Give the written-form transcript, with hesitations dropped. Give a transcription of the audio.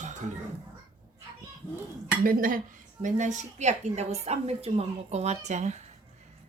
틀려. 맨날 맨날 식비 아낀다고 싼 맥주만 먹고 맞지?